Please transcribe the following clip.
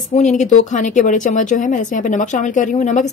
Spoon यानी कि 2 खाने के बड़े चम्मच जो है मैं इसमें यहाँ पे नमक शामिल कर रही हूँ। नमक।